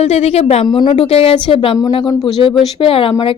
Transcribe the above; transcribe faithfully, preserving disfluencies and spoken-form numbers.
বলতে এদিকে ব্রাহ্মণও ঢুকে গেছে, ব্রাহ্মণ এখন পুজোয় বসবে। আর আমার।